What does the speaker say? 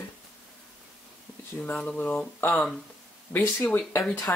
Zoom out a little. Basically, every time.